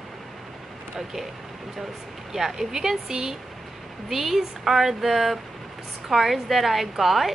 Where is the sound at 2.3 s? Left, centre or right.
Centre.